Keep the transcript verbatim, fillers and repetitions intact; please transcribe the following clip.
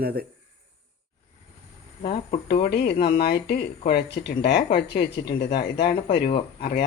ഇതാ പുട്ടുപൊടി നന്നായിട്ട് കുഴച്ചിട്ടുണ്ട്, കുഴച്ച് വെച്ചിട്ടുണ്ട്. ഇതാ ഇതാണ് പരുവം. അറിയാം.